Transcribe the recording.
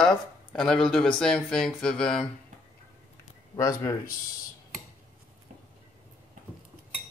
And I will do the same thing with the raspberries.